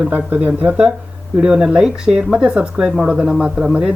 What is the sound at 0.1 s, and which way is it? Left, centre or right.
Speech, right.